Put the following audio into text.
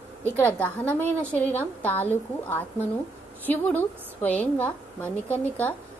ఇక్కడ దహనమైన శరీరం తాలూకు ఆత్మను శివుడు స్వయంగా మణికర్ణిక.